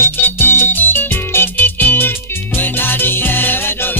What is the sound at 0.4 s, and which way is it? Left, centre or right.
Music, left.